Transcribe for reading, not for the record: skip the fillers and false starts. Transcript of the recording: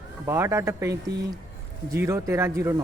62835 01309।